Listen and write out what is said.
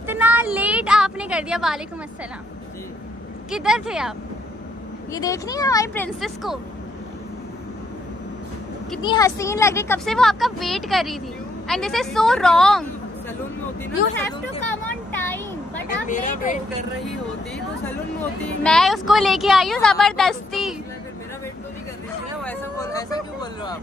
इतना लेट आपने कर दिया। वालेकुम अस्सलाम। किधर थे आप? ये देख रही हैं हमारी प्रिंसेस को, कितनी हसीन लग रही। कब से वो आपका वेट कर रही थी। And this is so wrong. Salon में होती ना, you have to come on time, but आप मेरा वेट कर रही होती तो सैलून में होती। मैं उसको लेके आई हूँ जबरदस्ती। मेरा वेट तो नहीं कर रही थी ना, वो ऐसा क्यों बोल रहे हो आप?